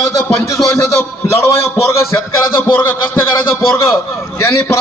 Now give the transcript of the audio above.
25 वर्षाचं लढवा या पोरग, शेतकऱ्याचं पोरग, कष्टकऱ्याचं पोरग यांनी.